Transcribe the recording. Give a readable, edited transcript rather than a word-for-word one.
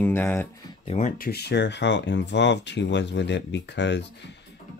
That they weren't too sure how involved he was with it because